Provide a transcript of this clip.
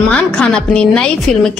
सलमान खान अपनी नई फिल्म।